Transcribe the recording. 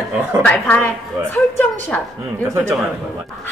摆拍 설정샷. 그러니까 설정하는 거예요.